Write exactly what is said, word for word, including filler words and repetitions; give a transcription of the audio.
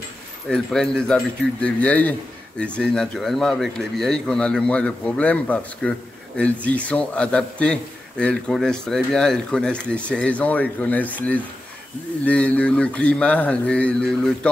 Elles prennent les habitudes des vieilles et c'est naturellement avec les vieilles qu'on a le moins de problèmes parce qu'elles y sont adaptées et elles connaissent très bien, elles connaissent les saisons, elles connaissent les, les, le, le climat, les, le, le temps.